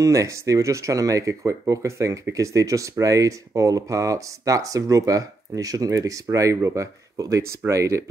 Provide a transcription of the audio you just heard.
This, they were just trying to make a quick buck, I think, because they just sprayed all the parts. That's a rubber, and you shouldn't really spray rubber, but they'd sprayed it.